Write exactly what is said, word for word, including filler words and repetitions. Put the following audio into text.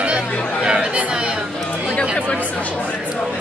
Yeah, but then I um Like I kept going to social.